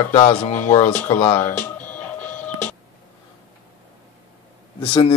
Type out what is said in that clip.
5000 When Worlds Collide. This is a new